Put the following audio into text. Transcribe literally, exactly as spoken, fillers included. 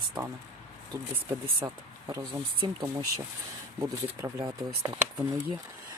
Стане. Тут десь п'ятдесят разом з цим, тому що буду відправляти ось так, як воно є.